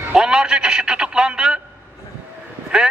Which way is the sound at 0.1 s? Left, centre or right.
Centre.